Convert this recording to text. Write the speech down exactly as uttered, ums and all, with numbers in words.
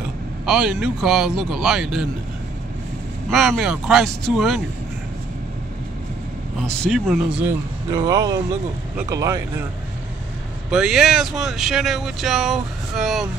All your new cars look alike, doesn't it? Remind me of Chrysler two hundred. A Sebring or something. You know, all of them look, look alike now. But yeah, I just wanted to share that with y'all. Um,